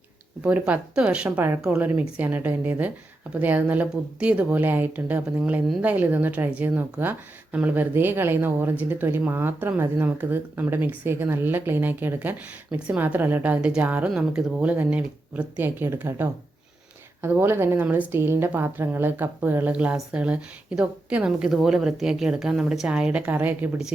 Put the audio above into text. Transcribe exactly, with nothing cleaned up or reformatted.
ഇപ്പോൾ ഒരു പത്ത് വർഷം പഴക്കമുള്ളൊരു മിക്സിയാണ് കേട്ടോ എന്റേത്. അപ്പോൾ ദേ അത് നല്ല പുതിയതുപോലെ ആയിട്ടുണ്ട്. അപ്പോൾ നിങ്ങൾ എന്തായാലും ഇതൊന്ന് ട്രൈ ചെയ്ത് നോക്കുക. നമ്മൾ വെറുതെ കളയുന്ന ഓറഞ്ചിന്റെ തൊലി മാത്രം മതി നമുക്കിത് നമ്മുടെ മിക്സിയൊക്കെ നല്ല ക്ലീനാക്കി എടുക്കാൻ. മിക്സി മാത്രമല്ല കേട്ടോ, അതിന്റെ ജാറും നമുക്കിതുപോലെ തന്നെ വൃത്തിയാക്കി എടുക്കാം കേട്ടോ. അതുപോലെ തന്നെ നമ്മൾ സ്റ്റീലിന്റെ പാത്രങ്ങൾ, കപ്പുകൾ, ഗ്ലാസ്സുകൾ ഇതൊക്കെ നമുക്കിതുപോലെ വൃത്തിയാക്കി എടുക്കാം. നമ്മുടെ ചായയുടെ കറയൊക്കെ പിടിച്ച്.